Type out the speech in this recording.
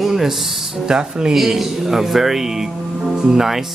Is definitely a very nice.